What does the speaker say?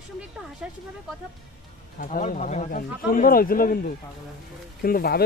সঙ্গে একটু হাসাহাসি ভাবে কথা। সুন্দর হয়েছিল কিন্তু, কিন্তু ভাবে।